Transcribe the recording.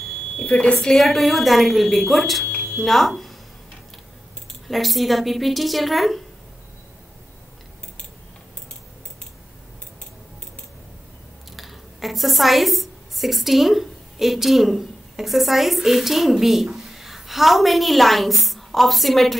If it is clear to you, then it will be good. Now let's see the PPT, children. Exercise 16, 18. Exercise 18B. How many lines of symmetry?